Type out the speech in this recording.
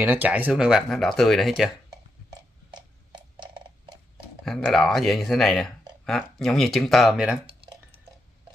Nó chảy xuống nữa các bạn, nó đỏ tươi rồi thấy chưa? Nó đỏ vậy như thế này nè, đó, giống như trứng tôm vậy đó.